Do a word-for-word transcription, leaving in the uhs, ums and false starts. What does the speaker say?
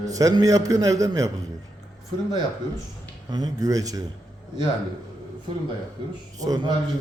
Sen mi yapıyorsun, evde mi yapılıyor? Fırında yapıyoruz. Hı hı, güveci. Yani fırında yapıyoruz. Sonra? Onun haricinde.